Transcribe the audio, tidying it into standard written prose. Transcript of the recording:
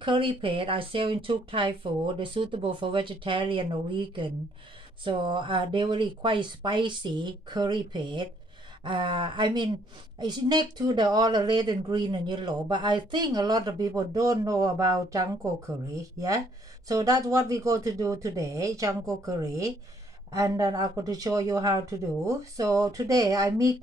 Curry paste I sell in Tuk Thai Food. They're suitable for vegetarian or vegan. So they very quite spicy curry paste. I mean, it's next to the all the red and green and yellow, but I think a lot of people don't know about Jungle curry. Yeah, so that's what we go to do today, jungle curry. And then I'm going to show you how to do. So today I mix.